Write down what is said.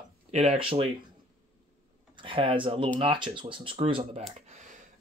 It actually has little notches with some screws on the back.